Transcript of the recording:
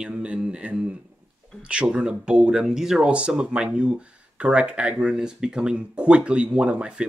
And Children of Bodom. These are all some of my new. Carach Angren is becoming quickly one of my favorite.